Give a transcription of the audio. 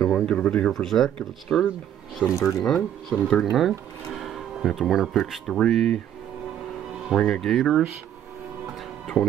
Everyone get a video here for Zach. Get it started. 739, 739. We got the winner picks 3 Ring of Gators.